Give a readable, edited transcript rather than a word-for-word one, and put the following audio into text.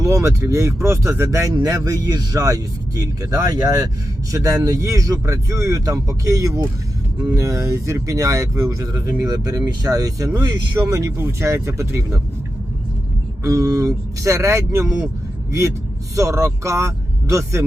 Кілометрів, я їх просто за день не виїжджаю стільки. Да? Я щоденно їжджу, працюю там по Києву, з Ірпіня, як ви вже зрозуміли, переміщаюся. Ну і що мені виходить потрібно? В середньому від 40 до